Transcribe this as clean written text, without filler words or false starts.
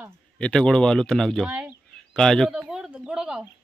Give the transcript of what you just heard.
इते गुड़वा लो तनक जो। काय जो तो गुड़ गओ।